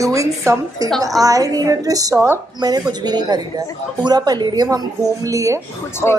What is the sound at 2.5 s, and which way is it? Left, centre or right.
A woman's voice, right.